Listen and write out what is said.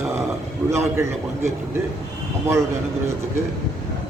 விழாக்களில் பங்கேற்று அம்பாளுடைய அனுகிரகத்துக்கு.